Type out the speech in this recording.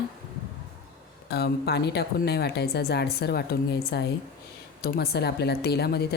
पाणी टाकून नाही वाटायचा, जाडसर वाटून घ्यायचा आहे. तो मसाला आपल्याला तेलामध्ये.